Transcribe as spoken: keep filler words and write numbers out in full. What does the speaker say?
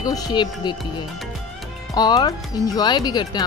को शेप देती है और इंजॉय भी करते हैं।